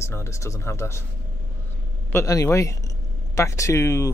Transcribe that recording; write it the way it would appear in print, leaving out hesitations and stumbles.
No, this doesn't have that. But anyway, back to